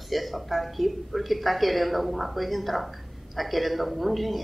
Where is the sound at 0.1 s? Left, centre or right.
Centre.